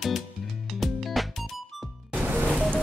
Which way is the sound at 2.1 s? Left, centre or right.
Right.